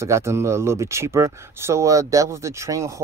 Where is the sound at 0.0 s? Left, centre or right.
Centre.